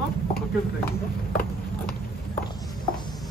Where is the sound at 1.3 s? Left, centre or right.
Left.